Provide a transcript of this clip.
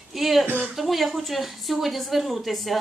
І тому я хочу сьогодні звернутися.